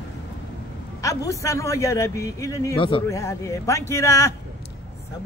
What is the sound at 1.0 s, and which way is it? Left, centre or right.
A man's voice, centre.